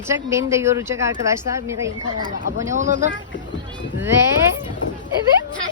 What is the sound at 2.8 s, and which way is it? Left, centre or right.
Speech, right.